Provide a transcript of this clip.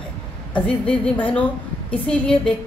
है। अजीज़ दीदी बहनों, इसीलिए।